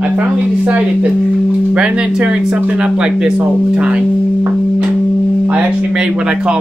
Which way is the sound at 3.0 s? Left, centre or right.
Centre.